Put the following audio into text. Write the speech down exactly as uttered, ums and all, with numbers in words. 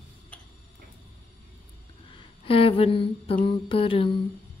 Heaven, pum, pum.